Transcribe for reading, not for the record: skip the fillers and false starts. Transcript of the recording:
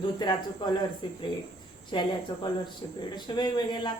धोतराचो colour separate, शेल्याचो colour separate, अशे वेगवेगळे लागता.